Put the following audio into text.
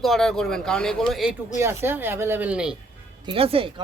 Order করবেন, কারণ এগুলো এইটুকুই আছে, অ্যাভেলেবেল নেই, ঠিক আছে?